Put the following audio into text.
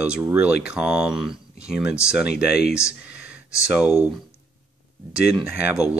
Those really calm, humid, sunny days. So didn't have a